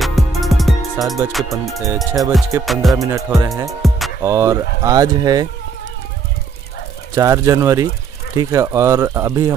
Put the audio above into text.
6:15 हो रहे हैं और आज है 4 जनवरी, ठीक है। और अभी।